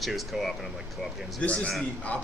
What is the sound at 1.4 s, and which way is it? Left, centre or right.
Speech, left.